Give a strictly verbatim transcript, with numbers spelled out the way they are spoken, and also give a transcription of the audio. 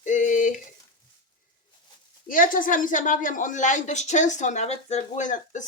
Ja czasami zamawiam online, dość często nawet, z reguły.